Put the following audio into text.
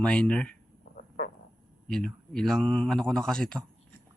Miner. Yun, oh. Ilang ano ko na kasi to.